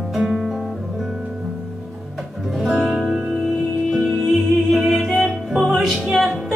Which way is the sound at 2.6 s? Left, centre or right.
Centre.